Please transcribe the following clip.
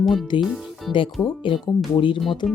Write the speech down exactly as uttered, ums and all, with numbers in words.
মধ্যেই দেখো এরকম বড়ির মতন।